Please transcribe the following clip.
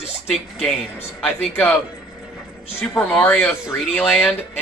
Distinct games. I think of Super Mario 3D Land.